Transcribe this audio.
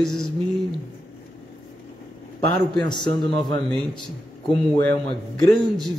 Vezes me paro pensando novamente como é uma grande